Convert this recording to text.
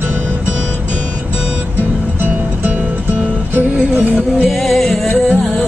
Yeah.